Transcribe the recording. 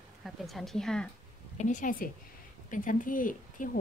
ค่ะเป็นชั้นที่5ไม่ใช่สิ เป็นชั้นที่